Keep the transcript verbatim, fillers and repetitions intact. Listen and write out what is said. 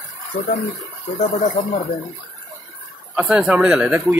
छोटा छोटा बड़ा सब मरदे हैं। असां सामने ते लगदा कोई।